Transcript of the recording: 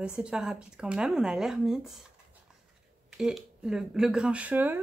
C'est de faire rapide quand même. On a l'ermite et le grincheux.